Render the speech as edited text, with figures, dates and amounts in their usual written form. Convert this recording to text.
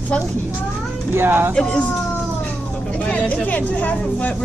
Funky. Yeah. It is. It can't do half of what we're.